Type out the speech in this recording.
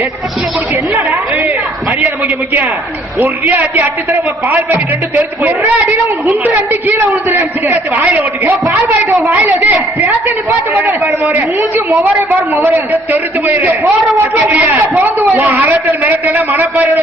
என்னடா? மரியாதை முக்கியம் முக்கியம். ஒரே அடி அடிச்சுல ஒரு பால் பாக்கெட் ரெண்டு தெரிச்சு போயிரு. ஒரே அடியில உன் குண்டு ரெண்டு கீழே விழுந்துரு. வாயில ஓட்டுக்க. உன் பால் பாக்கெட் உன் வாயில வச்சு பேச்ச நிப்பாட்டு முதல்ல. பாரு மோரே. மூஞ்சி மொவரே பாரு மொவரே. தெரிச்சு போயிரு. போற ஓட்டுல மண்டை பொளந்து போயிரும். உன் அரட்டல் மிரட்டல மணப்பாறையோட.